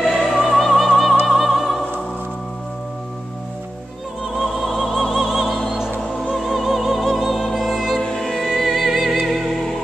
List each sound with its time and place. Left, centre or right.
0.0 s music: centre
4.6 s opera: centre
5.2 s music: centre
8.0 s music: centre